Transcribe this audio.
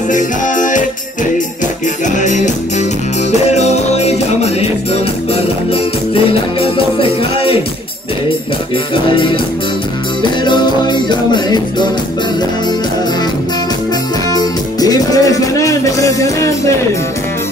Se cae, deja que caiga. Pero hoy yo amanezco en la parranda. Si la casa se cae, deja que caiga. Pero hoy yo amanezco en la parranda. Impresionante, impresionante.